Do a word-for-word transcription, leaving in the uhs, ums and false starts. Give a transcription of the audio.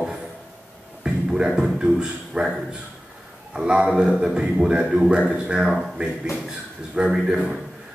People that produce records. A lot of the, the people that do records now make beats. It's very different.